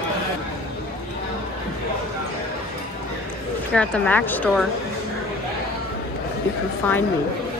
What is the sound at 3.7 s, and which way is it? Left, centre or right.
Speech, centre.